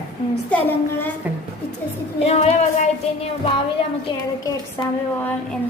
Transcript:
സ്ഥലങ്ങളെ പിക്ചേഴ്സ്. പിന്നെ ഓരോ വകയായിട്ട് ഇനി ഭാവിയിൽ നമുക്ക് ഏതൊക്കെ എക്സാമിൽ പോകാൻ.